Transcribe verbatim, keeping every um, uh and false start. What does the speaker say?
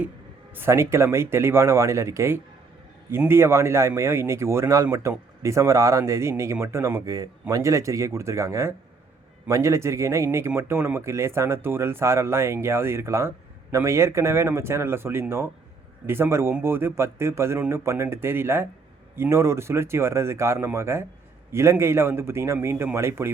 சனிக்கிழமை தெளிவான வானிலை அறிக்கை. இந்திய வானிலை ஆய்வு மையம் இன்றைக்கி ஒரு நாள் மட்டும், டிசம்பர் ஆறாம் தேதி இன்றைக்கி மட்டும் நமக்கு மஞ்சள் எச்சரிக்கை கொடுத்துருக்காங்க. மஞ்சள் எச்சரிக்கைனா இன்றைக்கி மட்டும் நமக்கு லேசான தூறல் சாரல்லாம் எங்கேயாவது இருக்கலாம். நம்ம ஏற்கனவே நம்ம சேனலில் சொல்லியிருந்தோம், டிசம்பர் ஒம்பது, பத்து, பதினொன்று, பன்னெண்டு தேதியில் இன்னொரு ஒரு சுழற்சி வர்றது காரணமாக இலங்கையில் வந்து பார்த்திங்கன்னா மீண்டும் மழைப்பொழிவு.